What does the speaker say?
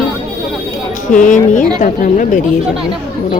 খেয়ে নিয়ে তারপর আমরা বেরিয়ে যাব।